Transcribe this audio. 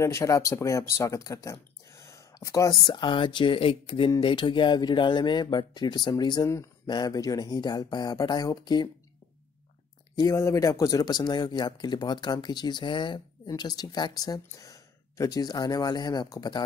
शायद आप सबका यहाँ पर स्वागत करता हूँ। ऑफ कोर्स आज एक दिन लेट हो गया वीडियो डालने में, but due to some reason मैं वीडियो नहीं डाल पाया। But I hope कि ये वाला वीडियो आपको ज़रूर पसंद आएगा, क्योंकि आपके लिए बहुत काम की चीज़ है, इंटरेस्टिंग फैक्ट्स हैं, जो चीज़ आने वाले हैं मैं आपको बता।